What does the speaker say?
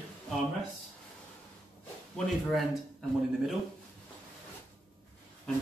Armrests, one either end and one in the middle, and